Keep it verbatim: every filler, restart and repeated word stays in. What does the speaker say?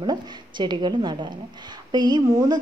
നമ്മൾ ചെടികൾ നടാൻ. അപ്പോൾ ഈ മൂന്ന്.